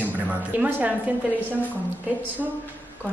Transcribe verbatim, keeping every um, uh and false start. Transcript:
Siempre mate. Vimos el anuncio en televisión con ketchup, con